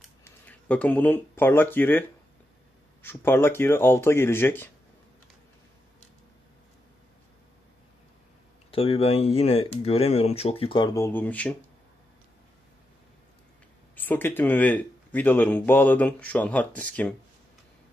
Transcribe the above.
Bakın bunun parlak yeri, şu parlak yeri alta gelecek. Tabii ben yine göremiyorum çok yukarıda olduğum için. Soketimi ve vidalarımı bağladım. Şu an hard diskim.